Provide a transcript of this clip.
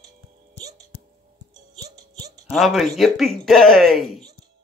Have a yippee day.